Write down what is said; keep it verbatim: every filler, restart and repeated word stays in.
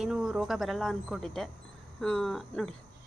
ಏನೂ ರೋಗ ಬರಲ್ಲ ಅಂದ್ಕೊಂಡಿದ್ದೆ. ನೋಡಿ.